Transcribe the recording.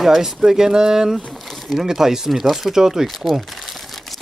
이 아이스백에는 이런 게 다 있습니다. 수저도 있고.